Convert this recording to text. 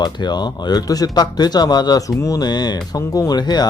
같아요. 12시 딱 되자마자 주문에 성공을 해야.